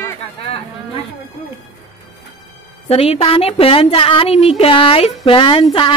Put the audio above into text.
Ceritane bancaan ini guys, bancaan.